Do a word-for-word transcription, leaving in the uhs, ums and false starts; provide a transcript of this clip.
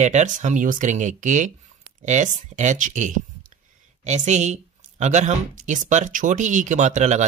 Letters हम use करेंगे, के S H A. ऐसे ही अगर हम इस पर छोटी ई की मात्रा लगा।